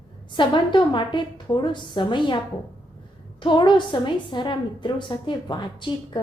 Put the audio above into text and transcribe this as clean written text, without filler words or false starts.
સંબંધો માટે થોડો સમય આપો. થોડો સમય સારા મિત્રો સાથે વાતચીત કરો.